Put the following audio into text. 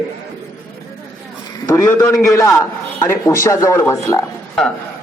दुर्योधन गेला आणि उषाजवळ बसला.